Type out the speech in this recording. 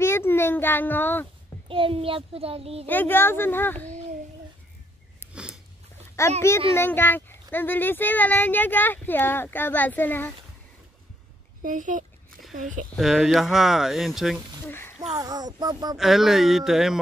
Bide den en gang over. Jamen, jeg putter lige Jeg gør sådan her. Og bide den en gang. Men vil I se, hvordan jeg gør? Jeg gør bare sådan her. Jeg har en ting. Alle I damer.